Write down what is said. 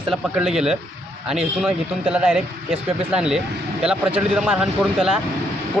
त्याला पकडलं गेलं आणि इथून इथून त्याला डायरेक्ट SP ऑफिसला आणले. त्याला प्रचंड तिथं मारहाण करून त्याला.